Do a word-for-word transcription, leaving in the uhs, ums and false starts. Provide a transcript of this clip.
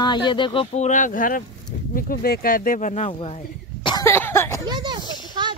हाँ ये देखो पूरा घर बिल्कुल बेकायदे बना हुआ है। ये देखो दिखा।